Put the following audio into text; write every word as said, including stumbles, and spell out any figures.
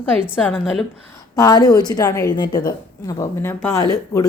കഴിച്ചതാണ്. എന്നാലും പാല് ചോദിച്ചിട്ടാണ് എഴുന്നേറ്റത്. അപ്പോൾ പിന്നെ പാല് കൊടു.